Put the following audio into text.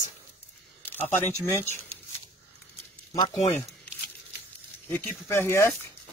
Aparentemente, maconha. Equipe PRF.